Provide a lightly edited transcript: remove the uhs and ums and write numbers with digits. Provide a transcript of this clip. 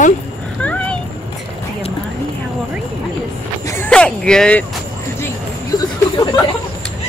Hi. Diamani, how are you? Good.